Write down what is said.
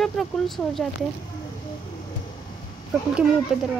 प्रकुल सो जाते हैं। प्रकुल के मुंह पे दरवाजा।